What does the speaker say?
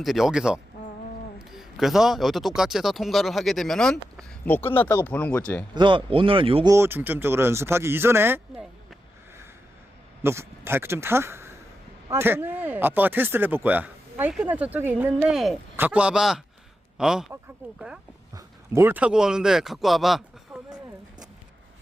여기서. 아, 그래서 여기도 똑같이 해서 통과를 하게 되면은 뭐 끝났다고 보는 거지. 그래서 오늘 요거 중점적으로 연습하기 이전에 네. 너 바이크 좀 타? 아, 저는 아빠가 테스트를 해볼 거야. 바이크는 저쪽에 있는데 갖고 와봐. 어? 갖고 올까요? 뭘 타고 오는데 갖고 와봐. 저는.